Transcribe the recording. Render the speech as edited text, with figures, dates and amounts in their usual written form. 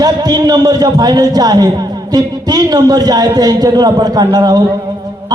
या 3 नंबरच्या फायनलच्या आहेत, ते 3 नंबर जे आहेत ते यांच्याकडून आपण काढणार आहोत.